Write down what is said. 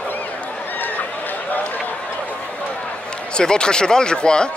C'est votre cheval, je crois, hein?